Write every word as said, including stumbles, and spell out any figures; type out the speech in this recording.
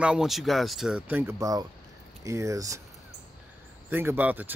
What I want you guys to think about is think about the